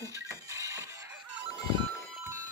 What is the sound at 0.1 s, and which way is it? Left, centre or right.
Music, centre.